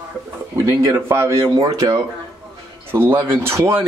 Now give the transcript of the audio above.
We didn't get a 5 a.m. workout. It's 11:20.